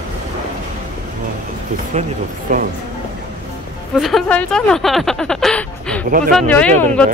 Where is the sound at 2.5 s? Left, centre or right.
Right.